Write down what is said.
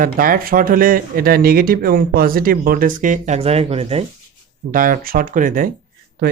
Diode short হলে এটা negative এবং পজিটিভ ভোল্টেজকে এক জায়গায় করে দেয়, ডায়োড শর্ট করে দেয়। তো।